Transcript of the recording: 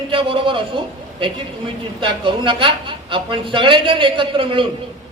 बरोबर असू, त्याची तुम्ही चिंता करू नका. आपण सगळेजण एकत्र मिळून.